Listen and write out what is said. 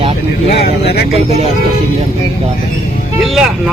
ಬೆಂಬಲ ಬೆಲೆ ಅಷ್ಟೇ ಸಿಗಲಿ ಅಂತ ಕೇಳತ್ತಾರೆ. ಇಲ್ಲ.